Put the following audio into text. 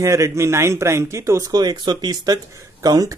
है Redmi 9 Prime की, तो उसको 130 तक काउंट।